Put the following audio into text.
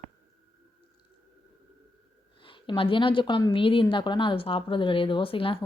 மத்தியானம் வச்ச குழம்பு மீதி இருந்தால் கூட நான் அதை சாப்பிட்றது கிடையாது. தோசைக்கெலாம்.